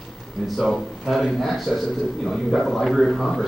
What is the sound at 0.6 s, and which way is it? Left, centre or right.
A man's voice, centre.